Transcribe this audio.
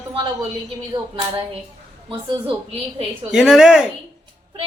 तुम्हाला बोलली की मी झोपणार आहे. मस्त झोपली, फ्रेश वगैरे येणार आहे. झाली.